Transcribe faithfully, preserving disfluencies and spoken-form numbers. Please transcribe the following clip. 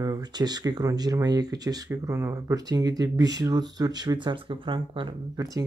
Чешский крон, жиырма екі чешский крона бар. Бір теңгеде бес жүз отыз төрт швейцарский франк бар. Бір теңге.